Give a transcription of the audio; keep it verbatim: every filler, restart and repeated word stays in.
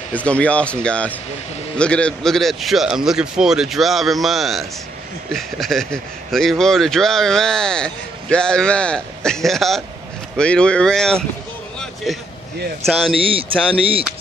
It's gonna be awesome, guys. Look at that, look at that truck. I'm looking forward to driving mine. Looking forward to driving mine. Driving mine. But either way around. Yeah. Time to eat, time to eat.